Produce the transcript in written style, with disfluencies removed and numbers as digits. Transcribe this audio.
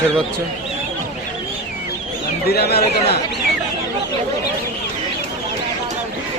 বাচ্চা। দিরামে আর হইতো না।